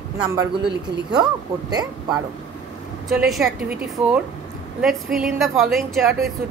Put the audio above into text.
নাম্বারগুলো লিখে লিখেও করতে পারো। চলে এসো activity 4। Let's fill in the following chart with.